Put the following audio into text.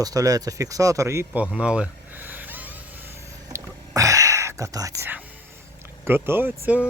Вставляється фіксатор, і погнали кататися. Кататися.